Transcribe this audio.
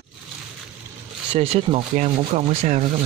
Xê xích 1 gram cũng không có sao đâu các bạn.